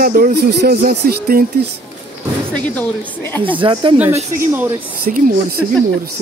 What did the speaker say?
Os seus assistentes. Seguidores. Exatamente. Não, meus seguidores. Seguidores, seguidores.